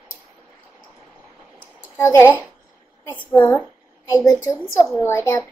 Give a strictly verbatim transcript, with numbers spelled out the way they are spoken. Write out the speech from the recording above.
Ok, Maxwell, hãy bên chúng xong rồi đâu.